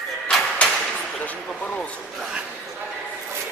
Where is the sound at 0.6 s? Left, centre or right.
Centre.